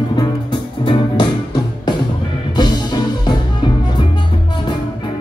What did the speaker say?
(no speech)